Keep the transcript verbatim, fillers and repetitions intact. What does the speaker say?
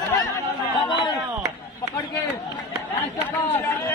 पकड़ के।